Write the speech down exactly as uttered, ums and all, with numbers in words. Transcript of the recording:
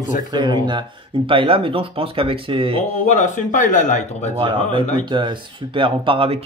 Offrir une, une paella, mais donc je pense qu'avec ces... Bon, voilà, c'est une paella light, on va dire. Voilà, Bah, écoute, euh, super, on part avec.